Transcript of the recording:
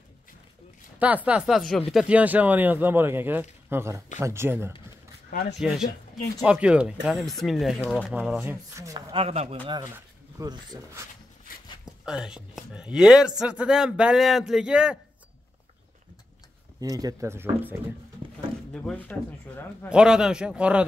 Tas, tas, tas shu bitta Tianshan variantidan bor ekan akalar. Ha, qarang. Ha, jana. Qani Tianshan. Olib kelavering. Qani, bismillahirrohmanirrohim. Ag'idan qo'ying, ag'idan. Ko'rinsin. Ana shunday. Yer sirtidan balandligi eng kattasi shu bo'lsa aka. Любой bittasini ko'ramiz. Qoradan o'sha, qoradan.